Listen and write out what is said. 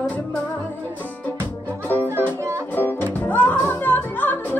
Demise. Oh, now the